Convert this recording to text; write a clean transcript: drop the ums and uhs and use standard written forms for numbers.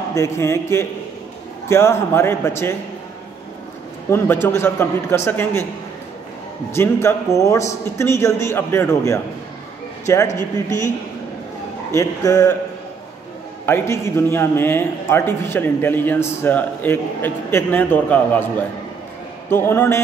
देखें कि क्या हमारे बच्चे उन बच्चों के साथ कम्पीट कर सकेंगे जिनका कोर्स इतनी जल्दी अपडेट हो गया। ChatGPT एक IT की दुनिया में आर्टिफिशियल इंटेलिजेंस एक नए दौर का आगाज़ हुआ है। तो उन्होंने।